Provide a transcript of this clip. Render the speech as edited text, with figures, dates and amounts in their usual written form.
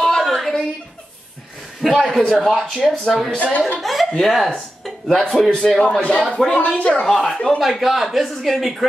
We're gonna eat. Why? Because they're hot chips? Is that what you're saying? Yes. That's what you're saying? Oh my God. What do you mean they're hot? Oh my God, this is gonna be crazy.